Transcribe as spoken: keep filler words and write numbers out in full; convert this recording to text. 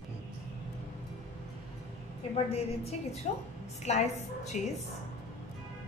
এবার দিয়ে দিচ্ছি কিছু স্লাইস চিজ।